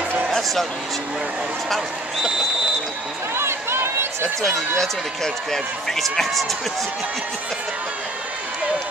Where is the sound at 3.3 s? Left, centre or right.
Right.